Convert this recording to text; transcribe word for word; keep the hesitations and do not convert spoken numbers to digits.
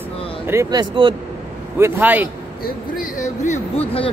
Replace good with high. Every every booth has a.